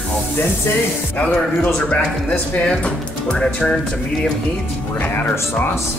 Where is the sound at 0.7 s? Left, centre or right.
Left.